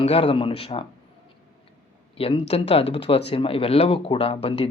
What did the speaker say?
ಬಂಗಾರದ ಮನುಷ್ಯ, ಎಂತೆಂಥ ಅದ್ಭುತವಾದ ಸಿನಿಮಾ ಇವೆಲ್ಲವೂ ಕೂಡ ಬಂದಿದ್ದು.